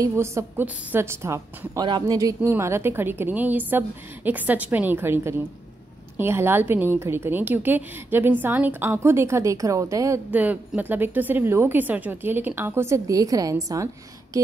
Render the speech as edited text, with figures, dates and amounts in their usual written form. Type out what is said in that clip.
वो सब कुछ सच था। और आपने जो इतनी इमारतें खड़ी करी हैं ये सब एक सच पे नहीं खड़ी करी, ये हलाल पे नहीं खड़ी करी। क्योंकि जब इंसान एक आंखों देखा देख रहा होता है, मतलब एक तो सिर्फ लोगों की सर्च होती है, लेकिन आंखों से देख रहा है इंसान कि।